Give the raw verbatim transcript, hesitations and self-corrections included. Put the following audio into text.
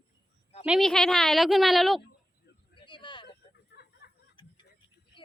ไม่มีใครถ่ายแล้วขึ้นมาแล้วลูก